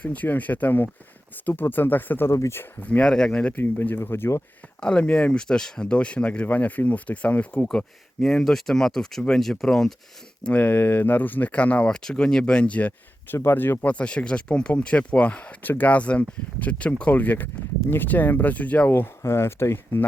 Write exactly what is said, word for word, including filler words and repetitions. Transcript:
Poświęciłem się temu w stu procentach, chcę to robić w miarę jak najlepiej mi będzie wychodziło, ale miałem już też dość nagrywania filmów tych samych w kółko. Miałem dość tematów, czy będzie prąd, e, na różnych kanałach, czy go nie będzie, czy bardziej opłaca się grzać pompą ciepła, czy gazem, czy czymkolwiek. Nie chciałem brać udziału, e, w tej